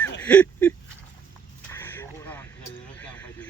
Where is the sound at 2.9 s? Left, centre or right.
Centre.